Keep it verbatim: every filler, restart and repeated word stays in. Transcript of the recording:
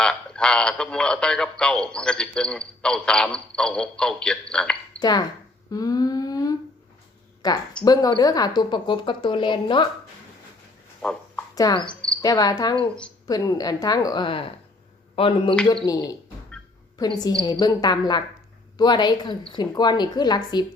ถ้าสมมติเอาใส่กับเก้ามันก็สิเป็นเก้าสามเก้าหกเก้าเจ็ดนะ จ้าอืม กะเบิ่งเอาเด้อค่ะ ตัวประกบกับตัวแลนเนาะ ครับ จ้าแต่ว่าทางเพิ่นอันทางเอ่ออหนุ่มเมืองยศนี่ เพิ่นสิให้เบิ่งตามหลัก ตัวใดขึ้นก่อนนี่คือหลักสิบ